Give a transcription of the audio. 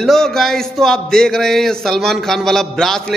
Hello guys, तो आप देख रहे हैं सलमान खान वाला ब्रासलेट।